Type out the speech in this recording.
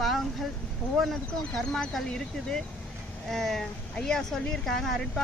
பாவங்கள் ஒவ்வொன்றுக்கும் கர்மாக்கள் இருக்குது. ஐயா சொல்லியிருக்காங்க, அருட்பா.